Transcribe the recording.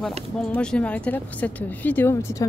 Voilà, bon, moi je vais m'arrêter là pour cette vidéo, ma petite famille.